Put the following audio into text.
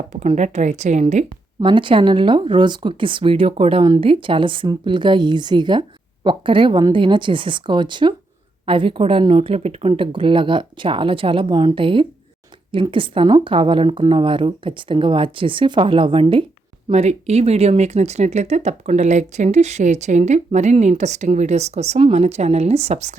తప్పకుండా ట్రై చేయండి. మన ఛానల్లో rose cookies video కూడా ఉంది. చాలా సింపుల్గా ఈజీగా ఒక్కరే 100 అయినా చేసేసుకోవచ్చు. అవి కూడా నోట్లో పెట్టుకుంటే గుల్లగా చాలా చాలా బాగుంటాయి. లింక్ ఇస్తాను, కావాలనుకున్న వారు ఖచ్చితంగా వాచ్ చేసి ఫాలో అవ్వండి. మరి ఈ వీడియో మీకు నచ్చినట్లయితే తప్పకుండా లైక్ చేయండి, షేర్ చేయండి. మరిన్ని ఇంట్రెస్టింగ్ వీడియోస్ కోసం మన ఛానల్ని సబ్స్క్రైబ్.